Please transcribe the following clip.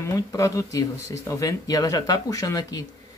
Muito produtiva, vocês estão vendo? E ela já tá puxando aqui.